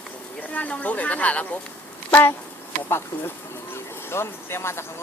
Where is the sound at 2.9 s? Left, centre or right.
Left.